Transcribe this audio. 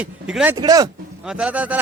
इकडे तिकडं. हा, चला चला चला.